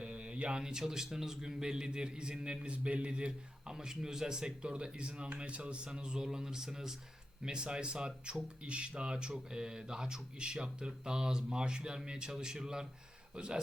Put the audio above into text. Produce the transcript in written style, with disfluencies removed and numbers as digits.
Yani çalıştığınız gün bellidir, izinleriniz bellidir. Ama şimdi özel sektörde izin almaya çalışsanız zorlanırsınız. Mesai saat çok iş, daha çok iş yaptırıp daha az maaş vermeye çalışırlar. Özel